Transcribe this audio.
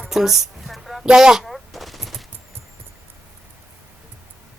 Yaptınız. Gel gel.